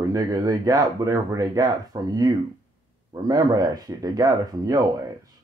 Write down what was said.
Nigga, they got whatever they got from you. Remember that shit. They got it from your ass.